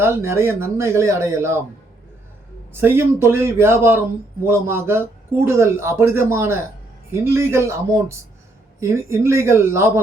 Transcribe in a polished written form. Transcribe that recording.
நிறைய நன்மைகளை அடையலாம். செய்யும் தொழில் வியாபாரம் மூலமாக கூடுதல் அபரிதமான இன்லீகல் அமௌண்ட்ஸ், இன்லீகல் லாபம்.